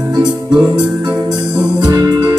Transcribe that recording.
Oh.